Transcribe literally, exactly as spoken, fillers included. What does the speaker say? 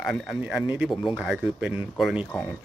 อันอันนี้อันนี้ที่ผมลงขายคือเป็นกรณีของ